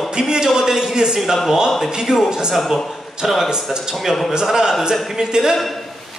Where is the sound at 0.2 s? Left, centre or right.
Centre.